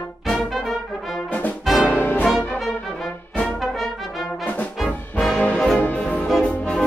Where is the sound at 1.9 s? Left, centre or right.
Left.